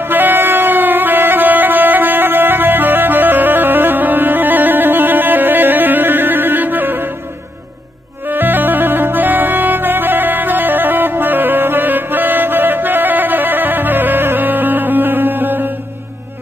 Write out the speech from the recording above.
(no speech)